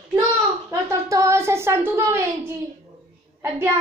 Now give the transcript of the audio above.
No, l'ho tolto 61-20. È bianco.